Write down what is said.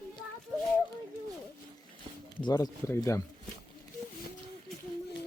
Зараз перейдемо.